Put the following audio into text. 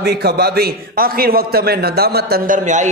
खबाबी आखिर वक्त में नदामت अंदر में आई.